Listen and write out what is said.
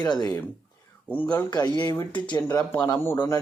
உங்கள் கையை விட்டு சென்ற பணம் உடனடி.